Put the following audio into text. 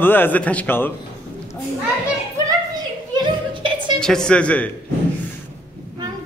Da Əzizə tək qalıb. Anne, bura bir yerim keçir. Keçirəcək.